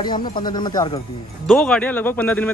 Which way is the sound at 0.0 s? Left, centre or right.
Centre.